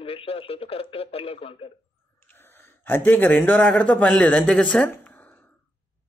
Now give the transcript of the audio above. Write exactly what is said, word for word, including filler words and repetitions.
విశ్వాసంతో కరెక్ట్ గా పరలోకం వెళ్తాడు. అంతే, ఇంకా రెండో రాకడతో పని లేదు, అంతే కదా సార్?